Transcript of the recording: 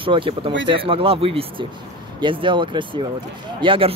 Шоке, потому что я смогла вывести. Я сделала красиво. Вот. Я горжусь.